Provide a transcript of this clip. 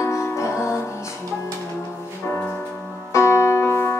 편히 쉬어요.